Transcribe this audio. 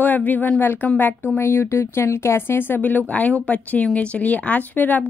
Everyone, welcome back to my YouTube channel. कैसे हैं सभी लोग? I hope अच्छे होंगे। चलिए आज फिर आप।